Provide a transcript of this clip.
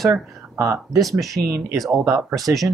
This machine is all about precision.